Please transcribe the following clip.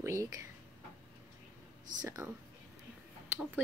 Week. So hopefully.